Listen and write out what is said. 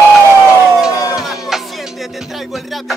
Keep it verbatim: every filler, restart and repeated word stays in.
Más consciente, te traigo el rap de